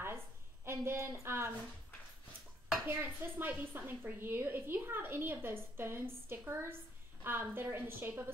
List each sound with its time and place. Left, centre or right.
0.7 s a woman's voice: right
2.9 s a woman's voice: right